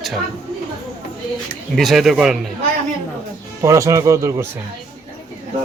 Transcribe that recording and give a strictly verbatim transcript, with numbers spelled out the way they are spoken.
আচ্ছা, বিষয় তো করেন নাই। পড়াশোনা কত দূর করছেন?